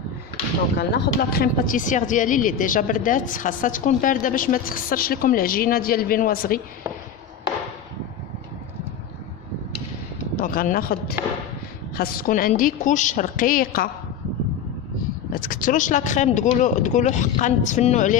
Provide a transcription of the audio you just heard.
Donc غناخذ la crème pâtissière ديالي اللي déjà بردات، خاصها تكون باردة باش ما تخسرش لكم العجينة ديال ال viennoiserie. Donc غناخذ، خاص تكون عندي couche رقيقه، ما تكثروش la crème تقولوا حقا نتفنوا عليها.